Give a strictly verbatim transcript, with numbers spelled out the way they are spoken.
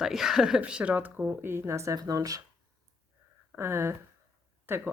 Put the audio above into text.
Tutaj w środku i na zewnątrz tego.